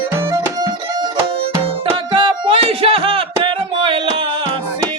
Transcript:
টাকা পয়সা হাতের ময়লা।